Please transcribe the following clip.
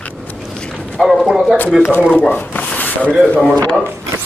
Alors pour l'attaque de Samorogouan, la brigade de Samorogouan,